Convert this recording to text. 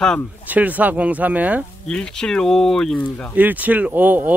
7403에 1755입니다. 1755.